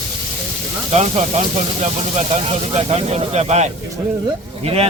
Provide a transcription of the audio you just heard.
300, 300 રૂપિયા બોલું ભાઈ, 300 રૂપિયા, 300 રૂપિયા ભાઈ હિરેન.